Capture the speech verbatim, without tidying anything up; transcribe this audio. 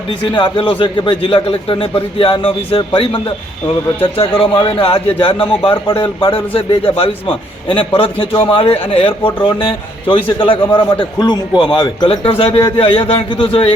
ડીસીને આપેલો છે કે ભાઈ, જિલ્લા કલેક્ટરને ફરીથી આનો વિશે ફરી મંદ ચર્ચા કરવામાં આવે અને આ જે જાહેરનામું બહાર પડેલ પાડેલું છે બે હજાર બાવીસમાં, એને પરત ખેંચવામાં આવે અને એરપોર્ટ રોડને ચોવીસે કલાક અમારા માટે ખુલ્લું મૂકવામાં આવે. કલેક્ટર સાહેબે અત્યારે અહીંયા કીધું છે.